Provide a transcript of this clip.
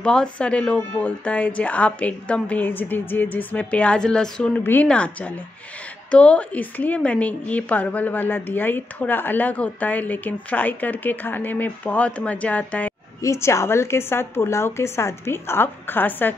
बहुत सारे लोग बोलता है जो आप एकदम भेज दीजिए जिसमें प्याज लहसुन भी ना चले, तो इसलिए मैंने ये परवल वाला दिया। ये थोड़ा अलग होता है लेकिन फ्राई करके खाने में बहुत मज़ा आता है। ये चावल के साथ, पुलाव के साथ भी आप खा सकते।